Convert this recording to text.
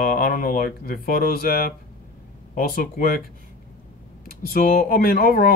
I don't know, like the Photos app, also quick. So I mean, overall,